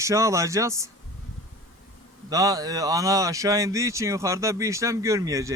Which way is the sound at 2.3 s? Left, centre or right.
Centre.